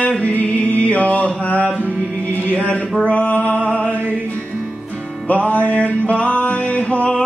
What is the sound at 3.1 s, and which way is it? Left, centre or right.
Music, left.